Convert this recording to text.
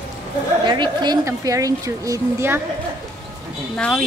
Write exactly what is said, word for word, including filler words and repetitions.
Very clean comparing to India. Now.